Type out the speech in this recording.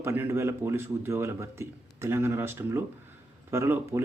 12,000 police ఉద్యోగాల భర్తీ. తెలంగాణ రాష్ట్రంలో త్వరలో పోలీసు.